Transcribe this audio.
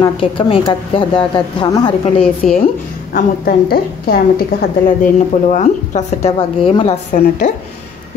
එක්ක මේකත් හදාගත්තාම හරිම ලේසියෙන් අමුත්තන්ට කෑම ටික හදලා දෙන්න පුළුවන් රසට වගේම ලස්සනට.